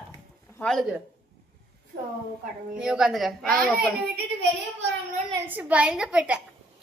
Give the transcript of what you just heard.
ஹாலுக்கு. ஸோ கடவுளே. நீ உட்காந்துக்க, வாங்க. நானும் என்னை விட்டுட்டு வெளியே போறாங்களோன்னு நினைச்சு பயந்து போயிட்டேன்.